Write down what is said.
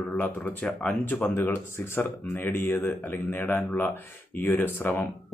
തുടർച്ച 5 പന്തുകൾ സിക്സർ നേടിയത് അല്ലെങ്കിൽ നേടാനുള്ള ഈ ഒരു ശ്രമം.